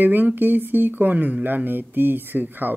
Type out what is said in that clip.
ဝဵင်းၵေးသီးၵေႃႉၼိုင်ႈ လၢတ်ႈၼႄတီႈသိုဝ်ႇၶၢဝ်ႇ